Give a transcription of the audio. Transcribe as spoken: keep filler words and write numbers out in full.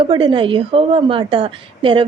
పలుకబడిన యెహోవా మాట నెరవే.